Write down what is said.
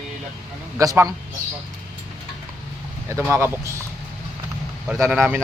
Gaspang. Ito mga kaboks. Palitan na namin.